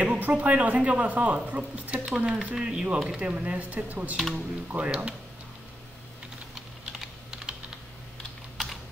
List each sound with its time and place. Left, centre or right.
0.0 s speech: right
6.5 s typing: centre